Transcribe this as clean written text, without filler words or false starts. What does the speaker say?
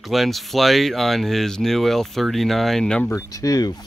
Glenn's flight on his new L-39 number 2.